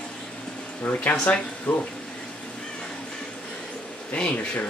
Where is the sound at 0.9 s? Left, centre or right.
Left.